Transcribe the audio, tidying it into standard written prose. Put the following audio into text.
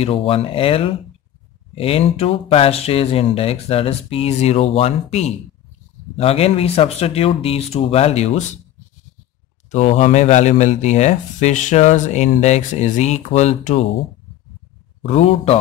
P01L into Paasche's index, that is P01P. Now again we substitute these two values, तो हमें value मिलती है Fisher's index is equal to root.